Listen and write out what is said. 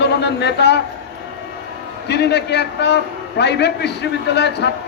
আন্দোলনের নেতা, তিনি নাকি একটা প্রাইভেট বিশ্ববিদ্যালয়ের ছাত্র।